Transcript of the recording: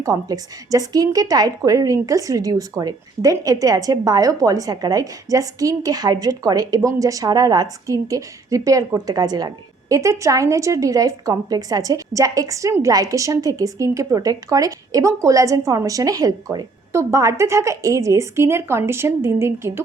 Complex, যা স্কিনকে tight করে রিঙ্কেলস রিডিউস করে। দেন এতে আছে বায়োপলিস্যাকারাইড, যা স্কিনকে হাইড্রেট করে এবং যা সারা রাত স্কিনকে রিপেয়ার করতে কাজে লাগে। এতে ট্রাইনেচার ডিরাইভড কমপ্লেক্স আছে, যা এক্সট্রিম গ্লাইকেশন থেকে স্কিনকে প্রোটেক্ট করে এবং কোলাজেন ফর্মেশনে হেল্প করে। তো বাড়তে থাকা এজে স্কিনের কন্ডিশন দিন দিন কিন্তু